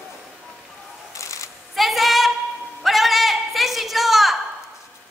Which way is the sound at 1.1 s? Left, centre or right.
Left.